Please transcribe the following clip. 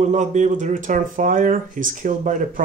Will not be able to return fire. He's killed by the